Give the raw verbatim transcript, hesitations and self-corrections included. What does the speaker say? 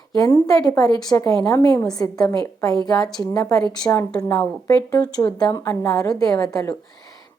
ఎంతటి పరీక్షకైనా మేము సిద్ధమే. పైగా చిన్న పరీక్ష అంటున్నావు, పెట్టు చూద్దాం అన్నారు దేవతలు.